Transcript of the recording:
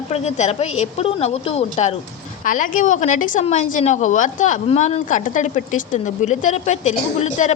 తెరపై ఎప్పుడూ నవ్వుతూ ఉంటారు. అలాగే ఒక నటికి సంబంధించిన ఒక వార్త అభిమానులకు కంటతడి పెట్టిస్తుంది. బుల్లితెరపై తెలుగు బుల్లితెర.